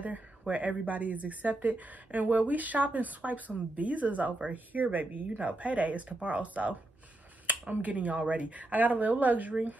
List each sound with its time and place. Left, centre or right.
0.0 s speech: right